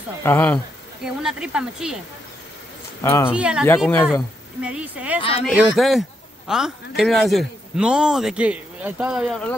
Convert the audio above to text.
Ajá. Que una tripa me chille. Ah, ya con eso. Me dice eso. ¿Y usted? ¿Ah? ¿Qué me iba a decir? No, de que estaba hablando.